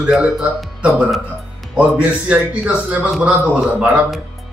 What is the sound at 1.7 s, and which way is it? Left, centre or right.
A man's voice, centre.